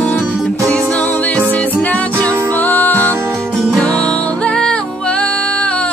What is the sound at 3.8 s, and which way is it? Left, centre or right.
Music, centre.